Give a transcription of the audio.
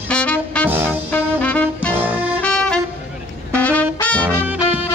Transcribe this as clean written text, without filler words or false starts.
(no speech)